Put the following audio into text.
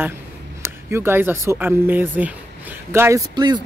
You guys are so amazing. Guys, please.